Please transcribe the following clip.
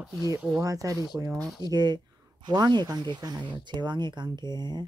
이게 오화자리고요. 이게 왕의 관계잖아요. 제왕의 관계.